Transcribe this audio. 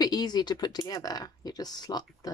Easy to put together. You just slot the